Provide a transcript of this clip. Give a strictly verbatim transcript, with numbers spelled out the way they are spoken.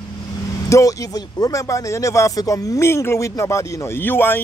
Don't even remember, you never have to go mingle with nobody, you know. You and